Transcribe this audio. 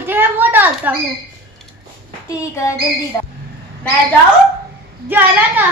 जो है वो डालता हूँ। ठीक है, जल्दी डाल। मैं जाऊँ? जाना।